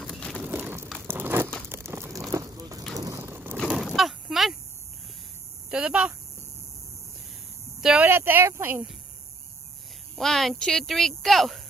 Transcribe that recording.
Oh, come on. Throw the ball. Throw it at the airplane. 1, 2, 3, go.